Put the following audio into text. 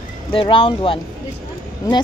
The round one. This one?